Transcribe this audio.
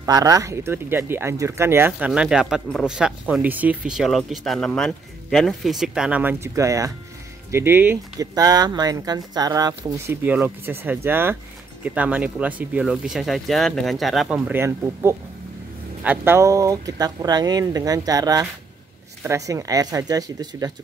Parah itu tidak dianjurkan ya, karena dapat merusak kondisi fisiologis tanaman dan fisik tanaman juga ya. Jadi kita mainkan secara fungsi biologisnya saja, kita manipulasi biologisnya saja dengan cara pemberian pupuk atau kita kurangin dengan cara stressing air saja, itu sudah cukup.